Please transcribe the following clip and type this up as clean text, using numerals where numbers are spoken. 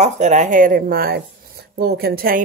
That I had in my little container.